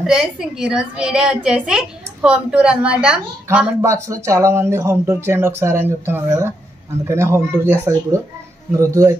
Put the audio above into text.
Friends, ఇంక ఈ రోజు వీడియో వచ్చేసి హోమ్ టూర్ అన్నమాట. కామెంట్ బాక్స్ లో చాలా మంది హోమ్ టూర్ చేయండి ఒకసారి అని చెప్తున్నారు కదా, అందుకనే హోమ్ టూర్ చేస్తారు ఇప్పుడు. ఋతు.